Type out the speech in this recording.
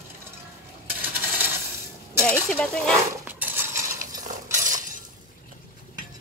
Ya, isi batunya.